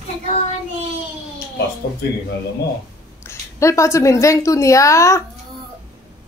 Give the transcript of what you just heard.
Pastor chu ni nghal lo maw? Lalpa chu min vengtu nia.